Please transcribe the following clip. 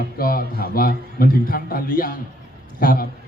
ก็ถามว่ามันถึงทางตันหรือยัง ครับ